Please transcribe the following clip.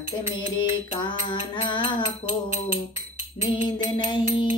मेरे कान्हा को नींद नहीं।